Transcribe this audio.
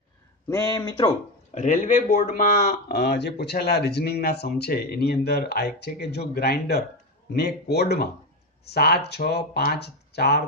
ને મિત્રો, રેલવે બોર્ડમાં જે પૂછાયેલા રિઝનિંગના સમ છે એની અંદર આ એક છે કે જો ગ્રાઇન્ડર ને કોડમાં 7 6 5 4.